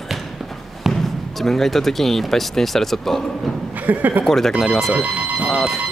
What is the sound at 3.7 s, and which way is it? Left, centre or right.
Speech, right.